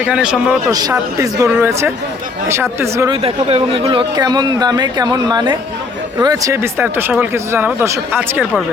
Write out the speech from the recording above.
এখানে সম্ভবত 7 পিস গরু রয়েছে। এই 7 পিস গরুই দেখাবো এবং এগুলো কেমন দামে কেমন মানে রয়েছে বিস্তারিত সকল কিছু জানাবো দর্শক আজকের পর্বে।